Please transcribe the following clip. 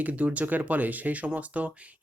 দুর্যোগের ফলে সেই সমস্ত।